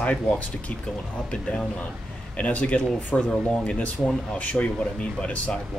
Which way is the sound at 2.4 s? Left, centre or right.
Left.